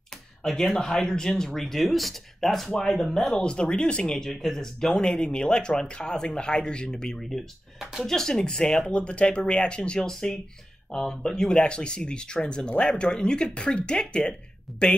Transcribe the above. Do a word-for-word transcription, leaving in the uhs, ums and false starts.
Again, the hydrogen's reduced. That's why the metal is the reducing agent, because it's donating the electron, causing the hydrogen to be reduced. So just an example of the type of reactions you'll see. Um, but you would actually see these trends in the laboratory, and you could predict it based